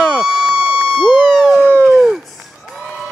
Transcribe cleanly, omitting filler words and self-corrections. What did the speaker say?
Woo!